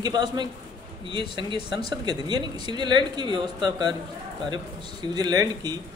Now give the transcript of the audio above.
के पास में ये संघीय संसद के दिन यानी कि स्विट्जरलैंड की व्यवस्था कार्य स्विट्जरलैंड की।